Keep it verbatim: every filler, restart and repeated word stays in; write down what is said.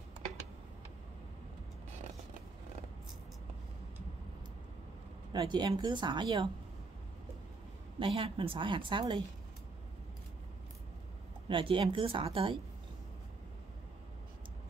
Rồi chị em cứ xỏ vô. Đây ha, mình xỏ hạt sáu ly. Rồi chị em cứ xỏ tới.